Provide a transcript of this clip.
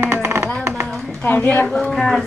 Salama. Karibu.